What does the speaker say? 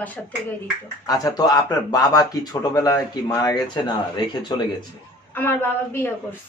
বাসার থেকেই দিত। আচ্ছা, তো আপনার বাবা কি ছোটবেলায় কি মারা গেছে না রেখে চলে গেছে? আমার বাবা বিয়ে করছে।